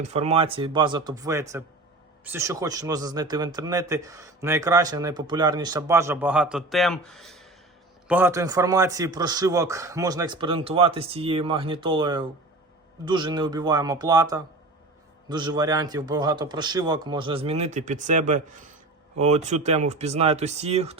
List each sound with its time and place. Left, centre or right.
0.0 s a man's voice: centre